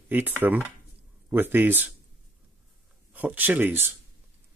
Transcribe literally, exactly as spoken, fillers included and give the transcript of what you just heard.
Eat them with these hot chilies.